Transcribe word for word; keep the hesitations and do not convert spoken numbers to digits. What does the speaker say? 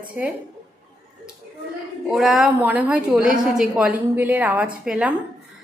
ওরা মনে হয় চলে এসেছে, কলিং বেলের আওয়াজ পেলাম।